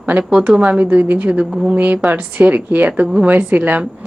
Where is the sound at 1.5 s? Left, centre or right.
Centre.